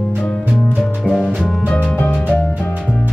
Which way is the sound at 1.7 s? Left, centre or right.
Left.